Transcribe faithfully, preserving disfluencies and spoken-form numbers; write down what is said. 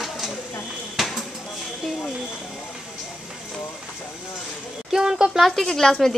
क्यों उनको प्लास्टिक के गिलास में?